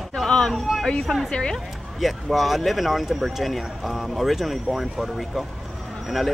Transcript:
So, are you from this area? Yeah, well, I live in Arlington, Virginia. Originally born in Puerto Rico, and I live